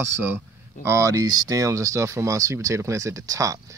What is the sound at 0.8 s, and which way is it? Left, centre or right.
Speech, right.